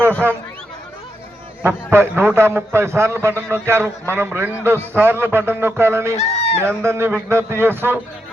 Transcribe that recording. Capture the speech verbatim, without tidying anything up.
కోసం ముప్పై నూట ముప్పై సార్లు బటన్ నొక్కారు. మనం రెండు సార్లు బటన్ నొక్కాలని మీ అందరినీ విజ్ఞప్తి చేస్తూ.